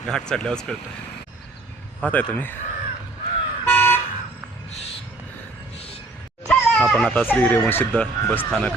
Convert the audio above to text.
घाट चढल्यावरच कळतं. पाहताय तुम्ही, आपण आता श्री रेवणसिद्ध बसस्थानक.